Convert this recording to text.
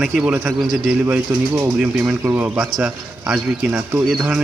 অনেকেই বলে থাকবেন যে ডেলিভারি তো নিব, অগ্রিম পেমেন্ট করবো, বাচ্চা আসবে কি না। তো এ ধরনের।